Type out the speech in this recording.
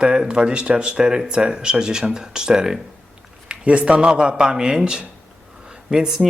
T24C64. Jest to nowa pamięć, więc nie